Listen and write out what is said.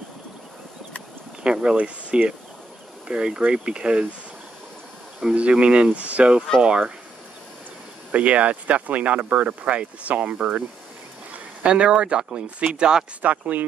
Can't really see it very great because I'm zooming in so far. But yeah, it's definitely not a bird of prey, it's a songbird. And there are ducklings. See, ducks, ducklings.